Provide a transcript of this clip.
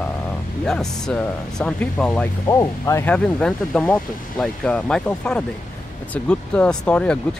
Yes, some people like, oh, I have invented the motor, like Michael Faraday. It's a good story, a good